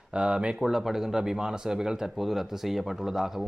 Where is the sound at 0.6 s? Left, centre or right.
Centre.